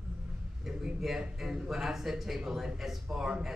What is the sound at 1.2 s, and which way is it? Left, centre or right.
Speech, centre.